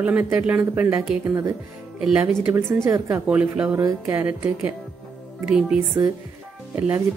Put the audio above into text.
ഉള്ള മെത്തേഡിലാണ് ഇതിപ്പോൾ ഉണ്ടാക്കിയേക്കുന്നത്. എല്ലാ വെജിറ്റബിൾസും ചേർക്കുക. Cauliflower, carrot, green peas, എല്ലാ.